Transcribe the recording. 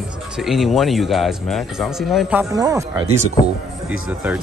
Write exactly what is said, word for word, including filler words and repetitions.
To any one of you guys, man, because I don't see nothing popping off. All right, these are cool. These are the thirteen.